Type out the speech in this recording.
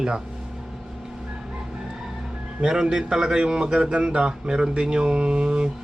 Meron din talaga yung magaganda, meron din yung